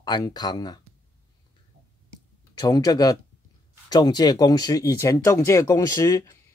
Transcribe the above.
安康啊。从这个中介公司，以前中介公司。